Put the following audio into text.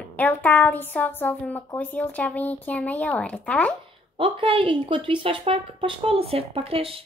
Ele está ali só a resolver uma coisa e ele já vem aqui a meia hora, tá bem? Ok, enquanto isso vais para a escola, certo? Para a creche.